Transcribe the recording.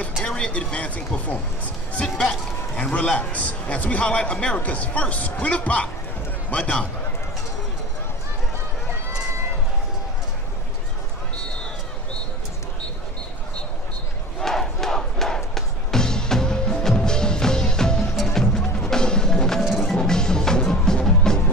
Area advancing performance. Sit back and relax as we highlight America's first Queen of Pop, Madonna.